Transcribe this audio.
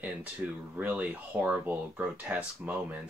into really horrible, grotesque moments.